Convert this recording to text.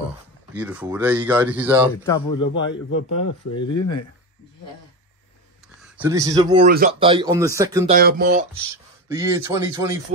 Beautiful. There you go. This is our... Yeah, double the weight of a birth, really, isn't it? Yeah. So this is Aurora's update on the second day of March, the year 2024.